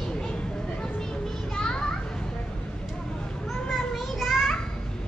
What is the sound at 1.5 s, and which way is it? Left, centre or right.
Children playing, centre.